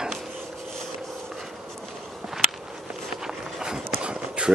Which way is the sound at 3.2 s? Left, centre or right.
Centre.